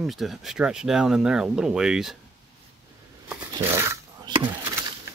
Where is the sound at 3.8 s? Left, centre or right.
Centre.